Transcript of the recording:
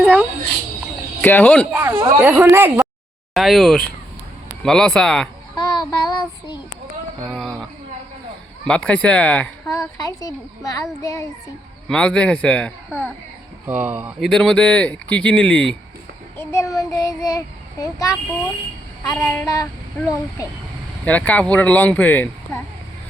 কেহন? এখন এক। আয়ুষ, ভালো আছা? হ্যাঁ, ভালো আছি। ভাত খাইছে? হ্যাঁ, খাইছি, মাছ দিয়ে খাইছি। মাছ দিয়ে খাইছে? হ্যাঁ। ও, ঈদের মধ্যে কি কি নিলি? ঈদের মধ্যে ওই যে কাপড় আর একটা লং প্যান্ট। এটা কাপড় আর লং প্যান্ট। হ্যাঁ।